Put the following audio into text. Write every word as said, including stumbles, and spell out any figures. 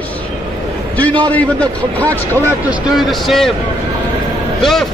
Do not even the tax collectors do the same? Therefore,